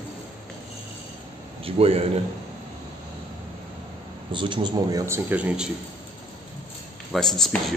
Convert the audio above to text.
De Goiânia, nos últimos momentos em que a gente vai se despedir.